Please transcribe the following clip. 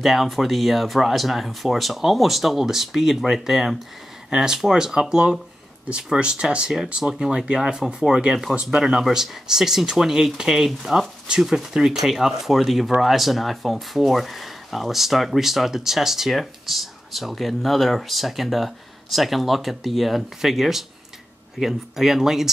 Down for the Verizon iPhone 4, so almost double the speed right there. And as far as upload, this first test here, it's looking like the iPhone 4 again posts better numbers, 1628K up, 253K up for the Verizon iPhone 4. Let's restart the test here. So we'll get another second look at the figures. Again, latency.